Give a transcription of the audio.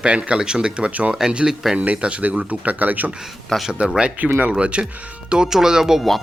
Pant collection দেখতে পাচ্ছ, অ্যাঞ্জেলিক pant নেই, তার সাথে এগুলো টুকটাক কালেকশন, তার সাথে রাইট ক্রিমিনাল রয়েছে। তো চলে যাবো।